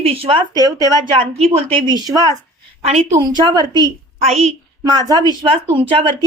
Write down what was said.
विश्वास ठेव. तेव्हा जानकी बोलते, विश्वास आणि तुमच्यावरती आई, माझा विश्वास तुमच्यावरती.